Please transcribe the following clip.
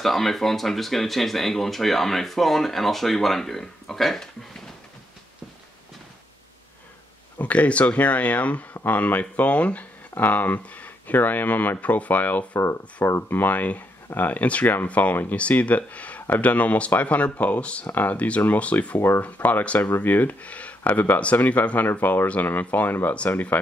On my phone, so I'm just going to change the angle and show you on my phone, and I'll show you what I'm doing, okay? Okay, so here I am on my phone. Here I am on my profile for my Instagram following. You see that I've done almost 500 posts. These are mostly for products I've reviewed. I have about 7,500 followers and I'm following about 75.